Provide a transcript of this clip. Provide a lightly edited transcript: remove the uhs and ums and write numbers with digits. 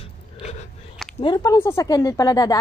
Meron palang sasakyan din pala dadaan.